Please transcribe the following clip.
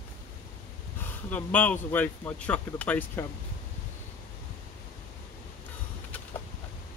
And I'm miles away from my truck at the base camp.